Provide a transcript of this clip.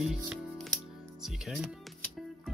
Seaking.